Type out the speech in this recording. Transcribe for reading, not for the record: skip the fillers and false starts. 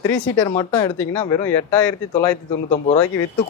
3 seater மட்டும் எடுத்தீங்கன்னா வெறும் 8,999 ரூபாய்க்கு வித்து.